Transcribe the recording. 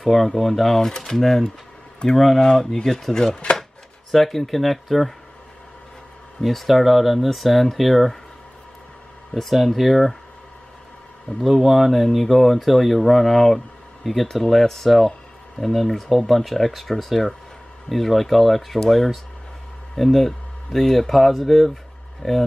4 going down, and then you run out and you get to the second connector. You start out on this end here, this end here, the blue one, and you go until you run out. You get to the last cell, and then there's a whole bunch of extras here. These are like all extra wires, and the positive and